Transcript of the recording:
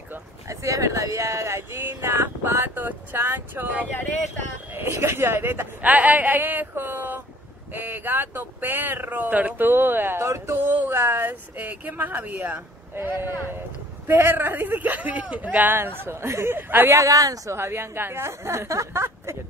Así es verdad, había gallinas, patos, chanchos, gallareta, conejo, gato, perro, tortugas, ¿qué más había? Perras, dice que había. Ganso. Había gansos, habían gansos.